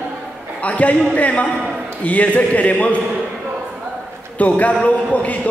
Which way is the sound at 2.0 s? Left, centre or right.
Left.